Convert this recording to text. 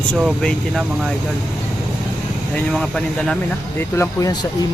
So 20 na mga idol. Ayan yung mga paninda namin ha. Dito lang po yan sa.